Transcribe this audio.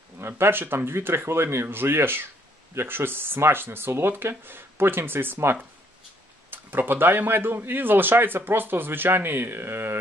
Перші там 2-3 хвилини жуєш як щось смачне, солодке, потім цей смак пропадає меду і залишається просто звичайний.